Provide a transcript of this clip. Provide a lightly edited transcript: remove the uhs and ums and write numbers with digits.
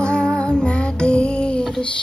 Hard, my dear, to.